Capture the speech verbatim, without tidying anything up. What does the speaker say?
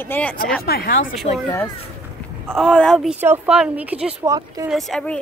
Minutes. I wish my house looked like this. Oh, that would be so fun. We could just walk through this every